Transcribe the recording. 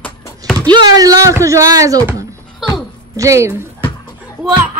You already lost because your eyes open. Who? Jaden. Well,